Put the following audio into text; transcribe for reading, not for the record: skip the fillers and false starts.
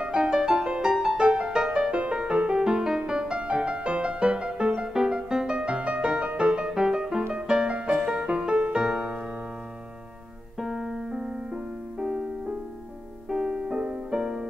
(no speech)